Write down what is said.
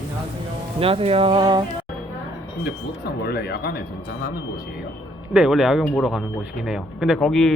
안녕하세요. 근데 북악산 원래 야간에 등산하는 곳이에요? 네, 원래 야경 보러 가는 곳이긴 해요. 근데 거기.